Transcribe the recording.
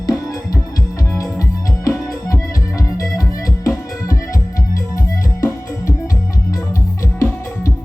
(no speech)